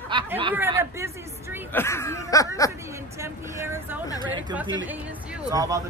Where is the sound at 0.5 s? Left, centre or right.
Centre.